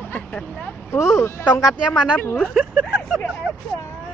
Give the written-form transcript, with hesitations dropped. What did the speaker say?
Bu, tongkatnya mana, Bu? Nggak ada.